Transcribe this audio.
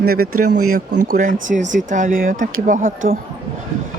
Не витримує конкуренції з Італією. Так і багато.